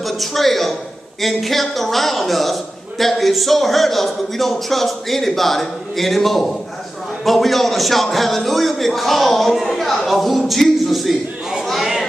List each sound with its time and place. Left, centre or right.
0.0 s a man's voice: centre